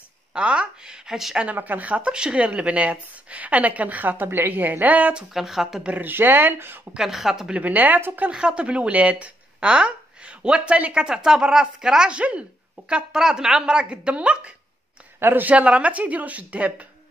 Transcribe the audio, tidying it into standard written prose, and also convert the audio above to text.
حيت أنا ما كنخاطبش غير البنات، أنا كنخاطب العيالات وكنخاطب الرجال وكنخاطب البنات وكنخاطب الولاد. وانت اللي كتعتبر راسك راجل وكطراد مع مرا قد أمك، الرجال راه ما تيديروش الذهب.